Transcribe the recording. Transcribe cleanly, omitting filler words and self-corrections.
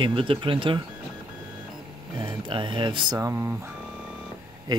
Came with the printer, and I have some.